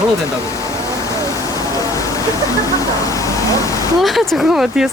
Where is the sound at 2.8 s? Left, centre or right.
Left.